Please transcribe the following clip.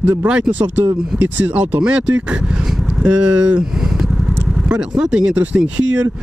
The brightness of the, it's automatic. What else? Nothing interesting here.